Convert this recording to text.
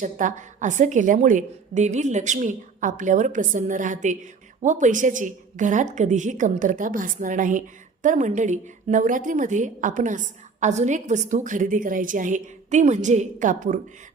शकता. असं केल्यामुळे देवी लक्ष्मी आपल्यावर प्रसन्न राहते व पैशाची घरात कधीही कमतरता भासणार नाही. तर मंडळी, नवरात्रीमध्ये आपणास अजून एक वस्तू खरेदी करायची आहे, ती म्हणजे कापूर.